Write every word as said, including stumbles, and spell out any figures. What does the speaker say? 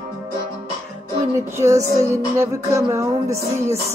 When the judge say you're never coming home to see your